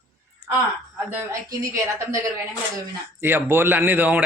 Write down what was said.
అది కిందికి పోయినా, అత్తమ్మ దగ్గర పోయినాక దోమిన. ఇక బోర్లు అన్నీ దోమడు.